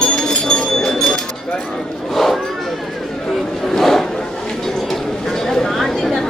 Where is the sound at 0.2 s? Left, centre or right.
Centre.